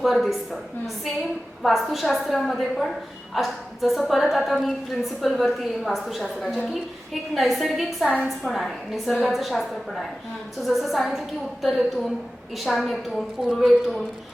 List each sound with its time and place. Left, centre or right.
0.0 s a woman's voice: centre
1.6 s a woman's voice: centre